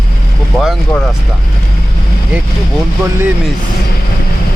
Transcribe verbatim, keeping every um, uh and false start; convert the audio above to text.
খুব ভয়ঙ্কর রাস্তা, একটু ভুল করলেই মিস।